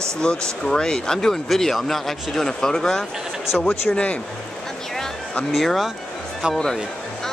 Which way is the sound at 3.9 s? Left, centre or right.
Left.